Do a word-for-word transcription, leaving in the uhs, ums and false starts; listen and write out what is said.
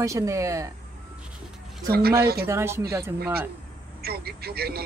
하셨네. 정말 대단하십니다, 정말. 쭉, 쭉 했는데.